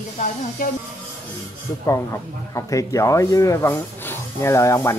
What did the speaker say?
Chúc con học thiệt giỏi với văn nghe lời ông bà.